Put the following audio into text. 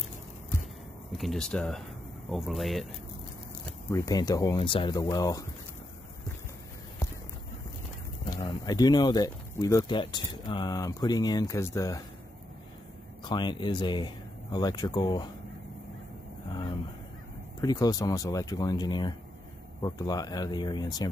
We can just overlay it, repaint the whole inside of the well. I do know that we looked at putting in, because the client is a electrical, pretty close to almost electrical engineer, worked a lot out of the area in San